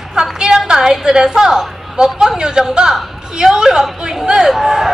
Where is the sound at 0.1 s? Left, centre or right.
Centre.